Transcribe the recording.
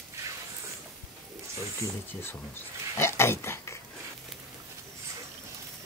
ওইটি হচ্ছে সমস্যা। এই দেখ।